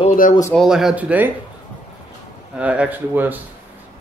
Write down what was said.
So that was all I had today. I actually was